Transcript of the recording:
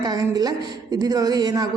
ಆಗಂಗಿಲ್ಲ. ಇದ್ದಿದ್ರೊಳಗೆ ಏನಾಗುತ್ತೆ.